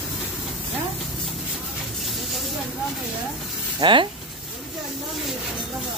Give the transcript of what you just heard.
हैं?